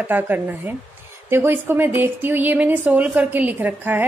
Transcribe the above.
पता करना है। देखो इसको मैं देखती हूँ, ये मैंने सोल्व करके लिख रखा है।